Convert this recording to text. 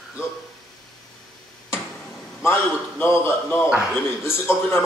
Look. My youth, no, no. You mean, this is up in my